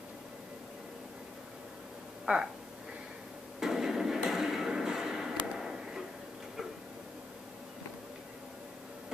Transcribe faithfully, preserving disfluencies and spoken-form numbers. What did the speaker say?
Alright.